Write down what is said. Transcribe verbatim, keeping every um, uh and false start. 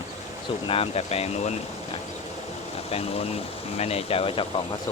สูบน้ำแต่แปลงนู้นนะ แปลงนู้นไม่แน่ใจว่าเจ้าของเขาสูบ